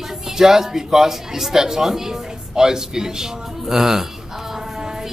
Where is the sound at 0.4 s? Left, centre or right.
Centre.